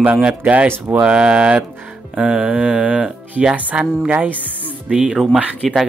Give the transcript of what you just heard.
Banget guys buat hiasan guys di rumah kita.